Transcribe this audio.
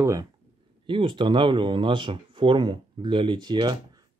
И устанавливаем нашу форму для литья.